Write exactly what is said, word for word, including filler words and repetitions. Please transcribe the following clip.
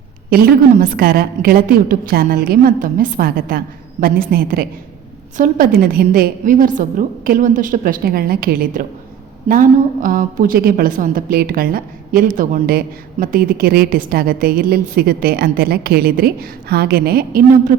ಎಲ್ರಿಗೂ ನಮಸ್ಕಾರ. ಗೆಳತಿ ಯೂಟ್ಯೂಬ್ ಚಾನಲ್ಗೆ ಮತ್ತೊಮ್ಮೆ ಸ್ವಾಗತ. ಬನ್ನಿ ಸ್ನೇಹಿತರೆ, ಸ್ವಲ್ಪ ದಿನದ ಹಿಂದೆ ವಿವರ್ಸ್ ಒಬ್ಬರು ಕೆಲವೊಂದಷ್ಟು ಪ್ರಶ್ನೆಗಳನ್ನ ಕೇಳಿದರು. ನಾನು ಆ, ಪೂಜೆಗೆ ಬಳಸುವಂಥ ಪ್ಲೇಟ್ಗಳನ್ನ ಎಲ್ಲಿ ತೊಗೊಂಡೆ ಮತ್ತು ಇದಕ್ಕೆ ರೇಟ್ ಎಷ್ಟಾಗುತ್ತೆ, ಎಲ್ಲೆಲ್ಲಿ ಸಿಗುತ್ತೆ ಅಂತೆಲ್ಲ ಕೇಳಿದ್ರಿ. ಹಾಗೆಯೇ ಇನ್ನೊಬ್ಬರು.